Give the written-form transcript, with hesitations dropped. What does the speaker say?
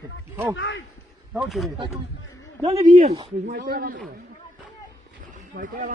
Dă-le vin! Deci mai tăia la mine. Mai tăia la